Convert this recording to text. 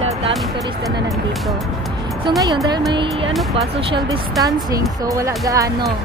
Daming turista na nandito. So ngayon, dahil may ano pa, social distancing, so wala gaano.